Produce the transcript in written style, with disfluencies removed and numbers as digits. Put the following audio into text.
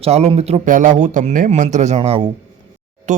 ચાલો મિત્રો, પહેલાં હું તમને મંત્ર જણાવું. તો